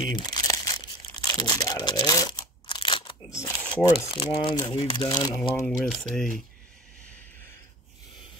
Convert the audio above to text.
Pulled out of there. It's the fourth one that we've done, along with a